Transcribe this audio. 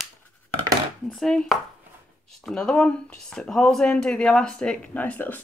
And see, just another one. Just stick the holes in, do the elastic, nice little